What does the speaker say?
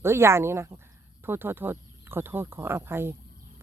เอ้ยยานี้นะ โทษโทษโทษขอโทษขออภัย